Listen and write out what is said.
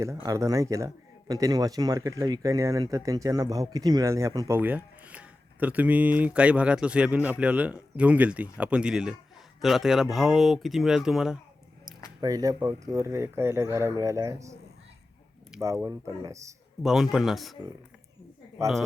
केला, अर्धा नाही केला, पण त्यांनी वाशिम मार्केटला विकायला नेल्यानंतर त्यांच्यांना भाव किती मिळाला हे आपण पाहूया. तर तुम्ही काही भागातलं सोयाबीन आपल्याला घेऊन गेलती, आपण दिलेलं, तर आता याला भाव किती मिळाला तुम्हाला? पहिल्या पावतीवर एका याला घरा मिळाला 52.50. 52.50. पाच.